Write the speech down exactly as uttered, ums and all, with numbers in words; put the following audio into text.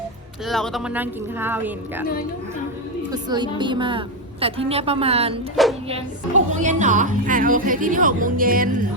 แล้วเราก็ต้องมานั่งกินข้าวเย็นกัน คือ sleepy มาก แต่ที่เนี้ยประมาณ หกโมงเย็นเหรอ อ่ะโอเคที่นี่หกโมงเย็น